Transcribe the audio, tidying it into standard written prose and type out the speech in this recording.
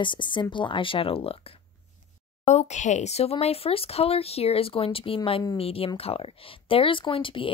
This simple eyeshadow look. Okay, so for my first color here is going to be my medium color. There is going to be